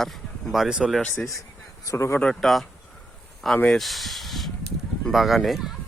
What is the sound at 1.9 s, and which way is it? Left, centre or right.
Speech, left.